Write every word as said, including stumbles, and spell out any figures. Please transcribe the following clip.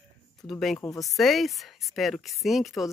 Tudo bem com vocês? Espero que sim, que todos